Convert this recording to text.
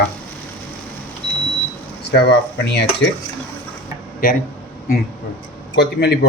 Stove off பண்ணியாச்சு. கொத்தமல்லி.